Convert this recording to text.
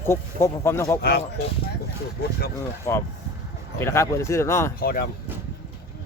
ครบครบพร้อมนะครบ ครับครบครบสูตรบุตรครับ เออขอบเป็นราคาเปิดซื้อแล้วเนาะ คอดำ